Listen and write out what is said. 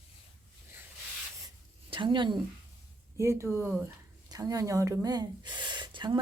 작년 얘도 작년 여름에 장마.